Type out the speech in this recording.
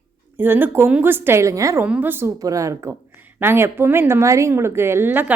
இது வந்து கொங்கு ஸ்டைலுங்க, ரொம்ப சூப்பராக இருக்கும். நாங்கள் எப்போவுமே இந்த மாதிரி உங்களுக்கு எல்லா.